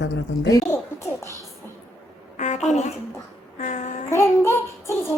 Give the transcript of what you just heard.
그러던데. 고추를 다 했어요. 아, 그래요? 어느 정도. 아. 그런데 저기.